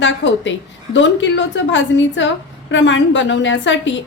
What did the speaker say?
दाखवते. 2 किलोचं भाजणीचं प्रमाण बनवण्यासाठी.